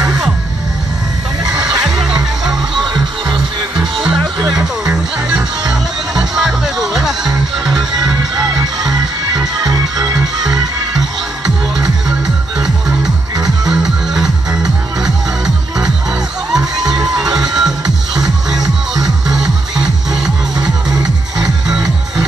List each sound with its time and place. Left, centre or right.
1.6 s music: centre
4.0 s music: centre
5.7 s music: centre
9.6 s music: right
10.5 s music: centre
13.7 s music: centre
16.5 s crowd: centre
17.2 s music: centre